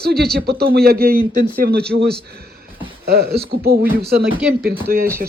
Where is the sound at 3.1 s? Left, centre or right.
Right.